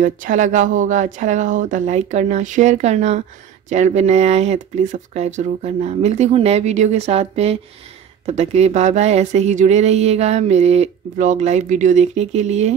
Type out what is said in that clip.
अच्छा लगा होगा, अच्छा लगा हो तो लाइक करना, शेयर करना। चैनल पे नए आए हैं तो प्लीज़ सब्सक्राइब ज़रूर करना। मिलती हूँ नए वीडियो के साथ में, तब तक के लिए बाय बाय। ऐसे ही जुड़े रहिएगा मेरे vlog live video देखने के लिए।